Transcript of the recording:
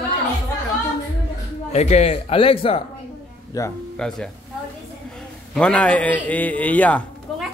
Es que, Alexa. Ya, gracias. Mona, y ya.